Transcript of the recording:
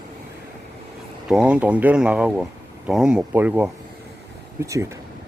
돈은 돈대로 나가고 돈은 못 벌고 미치겠다.